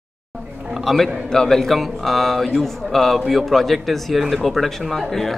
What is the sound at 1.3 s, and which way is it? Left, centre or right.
A man's voice, centre.